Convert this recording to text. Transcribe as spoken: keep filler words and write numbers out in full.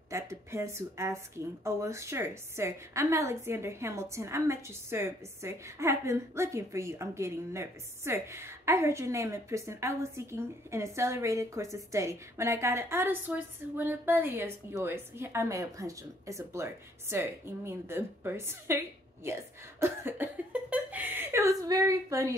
That depends who asking. Oh, well, sure, sir. I'm Alexander Hamilton. I'm at your service, sir. I have been looking for you. I'm getting nervous, sir. I heard your name in person. I was seeking an accelerated course of study. When I got it out of sorts, when a buddy of yours, I may have punched him. It's a blur. Sir, you mean the bursar? Yes. It was very funny.